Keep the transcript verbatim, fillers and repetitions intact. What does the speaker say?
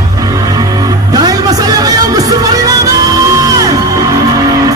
Dahil masaya kayo, gusto pa rin namin!